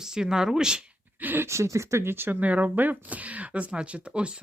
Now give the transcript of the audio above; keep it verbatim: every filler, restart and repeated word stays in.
Всі наружі, ще ніхто нічого не робив. Значить, ось.